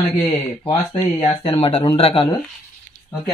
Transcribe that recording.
మనకి పోస్తాయి వేస్తాయి అనమాట, రెండు రకాలు. ఓకే.